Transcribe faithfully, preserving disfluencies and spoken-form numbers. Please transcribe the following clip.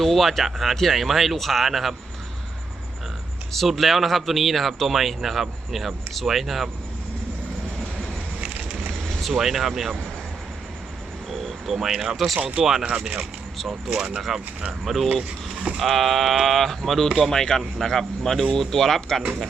รู้ว่าจะหาที่ไหนมาให้ลูกค้านะครับ อ่าสุดแล้วนะครับตัวนี้นะครับตัวใหม่นะครับนี่ครับสวยนะครับ สวยนะครับนี่ครับ โอ้ตัวใหม่นะครับทั้งสองตัวนะครับนี่ครับสองตัวนะครับอ่ามาดู อ่ามาดูตัวใหม่กันนะครับ มาดูตัวรับกันนะ